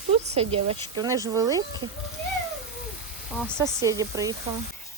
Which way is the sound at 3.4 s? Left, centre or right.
Centre.